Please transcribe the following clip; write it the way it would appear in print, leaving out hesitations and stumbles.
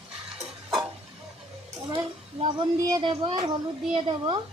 এবার লবণ দিয়ে দেবো আর হলুদ দিয়ে দেবো।